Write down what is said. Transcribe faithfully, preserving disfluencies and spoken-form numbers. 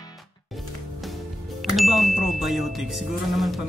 Ano ba ang probiotics? Siguro naman.